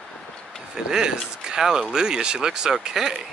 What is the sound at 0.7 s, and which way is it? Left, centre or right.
Speech, centre.